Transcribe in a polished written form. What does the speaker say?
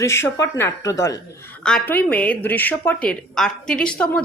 দৃশ্যপট নাট্যদল। 8ই মে দৃশ্যপটের 38তম।